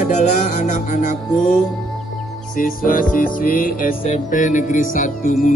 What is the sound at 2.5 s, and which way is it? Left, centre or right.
Music, left.